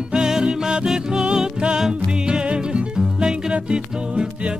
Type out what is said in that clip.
Enferma dejó también la ingratitud de.